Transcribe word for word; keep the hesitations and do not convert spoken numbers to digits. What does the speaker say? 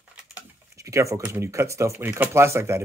Just be careful, because when you cut stuff, when you cut plastic like that,